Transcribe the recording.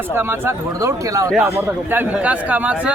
कामाचा घोडदौड केला होता. त्या विकास कामाचं.